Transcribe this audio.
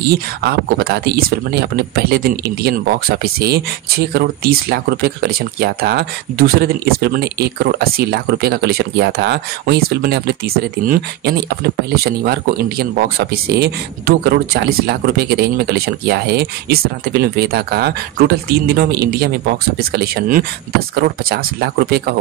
आपको बता दें, इस फिल्म ने अपने पहले दिन Indian box office से 6 करोड़ 30 लाख रुपए का कलेक्शन किया था। दूसरे दिन इस फिल्म ने 1 करोड़ 80 लाख रुपए का कलेक्शन किया था। वहीं इस फिल्म ने अपने तीसरे दिन यानी अपने पहले शनिवार को Indian box office से 2 करोड़ 40 लाख रुपए के रेंज में कलेक्शन किया है। इस तरह से फिल्म वेदा का टोटल 3 दिनों में इंडिया में box office collection 10 crore 50 lakh रुपए का हो।